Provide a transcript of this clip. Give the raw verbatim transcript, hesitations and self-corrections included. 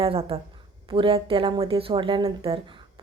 जातात. पुऱ्या तेलामध्ये सोडल्यानंतर.